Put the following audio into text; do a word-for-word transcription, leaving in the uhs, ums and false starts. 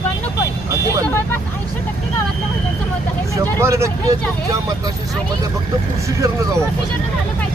नकोय. हे अगदी मान्य. जवळपास ऐंशी टक्के गावातल्या महिलांचं मत आहे. Majority शंभर टक्के महिलांची आहे. तुमच्या मताशी सहमत आहे, फक्त प्रोसिजरनं जाऊ आपण. प्रोसिजर झालं पाहिजे.